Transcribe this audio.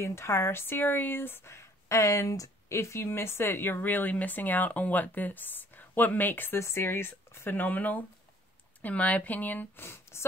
The entire series, and if you miss it, you're really missing out on what makes this series phenomenal, in my opinion.